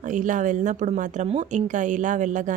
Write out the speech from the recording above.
ఇలా వెళ్ళినప్పుడు మాత్రము ఇంకా ఇలా వెళ్ళగానే.